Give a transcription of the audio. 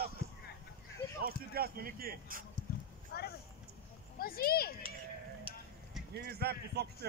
Още дясно, Ники. Пази! Ние не знаем посоките.